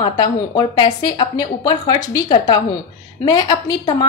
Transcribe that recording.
हूँ और पैसे अपने ऊपर खर्च भी करता हूँ। मैं अपनी तमाम।